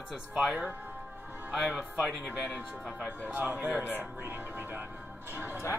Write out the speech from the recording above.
It says fire. I have a fighting advantage if I fight there, so I'm gonna go there. Some reading to be done. Attack.